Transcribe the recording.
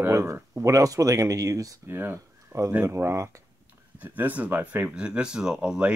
What else were they going to use? Yeah. Other than rock. This is my favorite. This is a